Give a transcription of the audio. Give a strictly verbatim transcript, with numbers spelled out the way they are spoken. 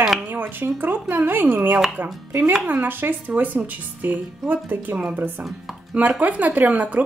Не очень крупно, но и не мелко. Примерно на шесть-восемь частей. Вот таким образом. Морковь натрем на крупно.